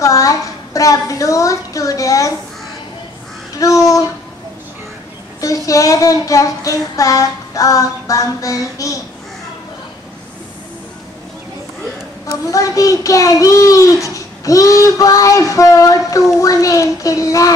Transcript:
Call Prablu students to share interesting facts of bumblebee. Bumblebee can reach 3 by 4 to 1 inch in length.